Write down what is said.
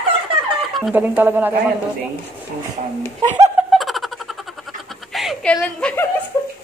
Ang galing talaga natin magluto. Kaya today, yung Spanish. Kailan ba?